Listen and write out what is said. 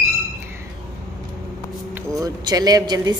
तो चले अब जल्दी।